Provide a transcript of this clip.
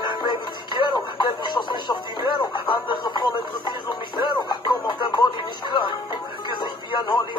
Baby, te quiero, denn du schaust mich auf Dinero. Andere Frauen interessieren mich zero. Komm auf dein Body nicht klar. Gesicht wie ein Holly.